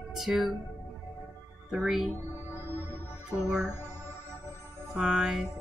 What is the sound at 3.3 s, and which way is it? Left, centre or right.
Music, right.